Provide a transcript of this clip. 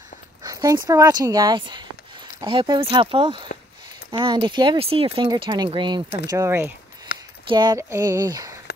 Thanks for watching, guys. I hope it was helpful. And if you ever see your finger turning green from jewelry, get a